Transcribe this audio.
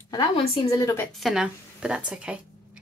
Now that one seems a little bit thinner, but that's okay.